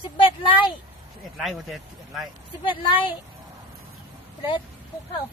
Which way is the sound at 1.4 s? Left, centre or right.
Centre.